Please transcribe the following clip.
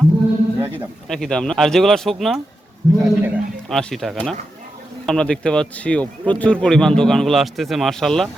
একই দাম। একই দাম না? আর যেগুলো শুকনা? 80 টাকা। 80 টাকা না? আমরা দেখতে পাচ্ছি প্রচুর পরিমাণ দোকানগুলো আসতেছে মার্শাল্লাহ।